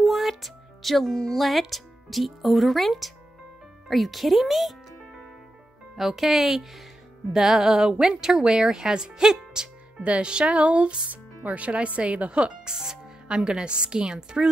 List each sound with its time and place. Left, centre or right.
0.0 s music: centre
1.3 s a woman's voice: centre
10.0 s speech: right
12.6 s speech: centre